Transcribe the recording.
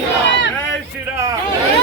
Jai Sriram.